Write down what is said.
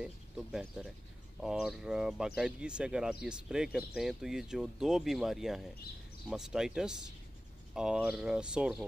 तो बेहतर है। और बाकायदगी से अगर आप ये स्प्रे करते हैं तो ये जो दो बीमारियां हैं, मस्टाइटिस और सोरहो,